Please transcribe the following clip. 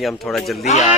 हम थोड़ा जल्दी आ।